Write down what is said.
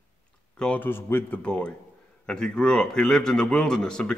God was with the boy, and he grew up. He lived in the wilderness and